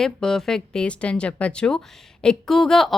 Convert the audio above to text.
Perfect taste అని చెప్పచ్చు. ఎక్కువగా.